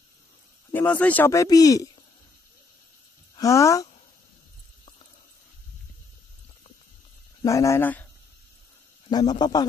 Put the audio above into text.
你有没有生小 baby？啊？来来来，来嘛，爸爸。